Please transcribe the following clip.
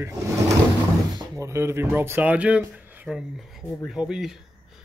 You might have heard of him, Rob Sargent from Horbury Hobby.